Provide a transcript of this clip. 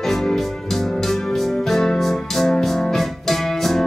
(no speech)